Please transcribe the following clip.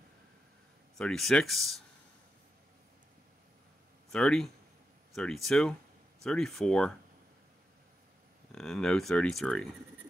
36, 30, 32, 34, and no 33.